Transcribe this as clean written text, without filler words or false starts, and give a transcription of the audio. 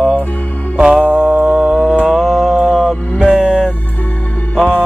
Amen.